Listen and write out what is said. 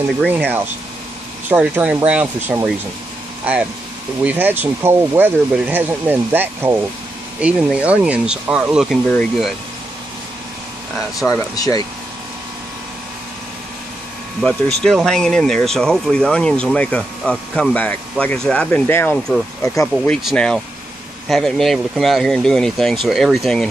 In the greenhouse started turning brown for some reason. We've had some cold weather, but it hasn't been that cold. Even the onions aren't looking very good. Sorry about the shake. But they're still hanging in there, so hopefully the onions will make a comeback. Like I said, I've been down for a couple weeks now. Haven't been able to come out here and do anything, so everything in